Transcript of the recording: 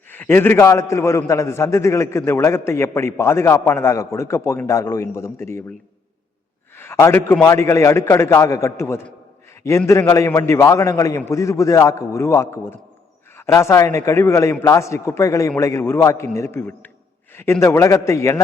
எதிர்காலத்தில் வரும் தனது சந்ததிகளுக்கு இந்த உலகத்தை எப்படி பாதுகாப்பானதாக கொடுக்கப் போகின்றார்களோ என்பதும் தெரியவில்லை. அடுக்கு மாடிகளை அடுக்கடுக்காக கட்டுவதும், எந்திரங்களையும் வண்டி வாகனங்களையும் புதிது புதிதாக உருவாக்குவதும், ரசாயன கழிவுகளையும் பிளாஸ்டிக் குப்பைகளையும் உலகில் உருவாக்கி நிரப்பிவிட்டு இந்த உலகத்தை என்ன